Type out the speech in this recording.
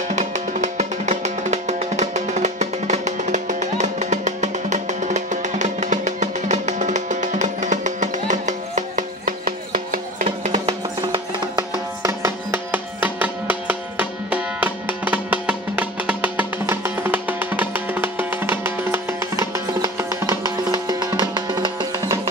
(no speech)